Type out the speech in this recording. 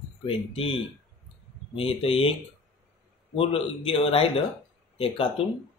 20. मग इथं एक राहिलं, एकातून.